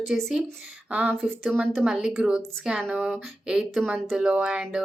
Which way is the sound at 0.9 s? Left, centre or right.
Right.